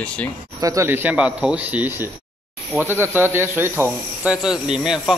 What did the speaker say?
也行。在这里先把头洗一洗。我这个折叠水桶在这里面放。